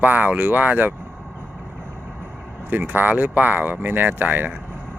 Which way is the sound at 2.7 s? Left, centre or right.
Right.